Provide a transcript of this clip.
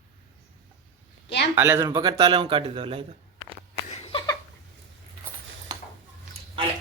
કેમ? આલે તને પકડતા, આલે હું કાઢી દઉં, લાઈ તો. આલે.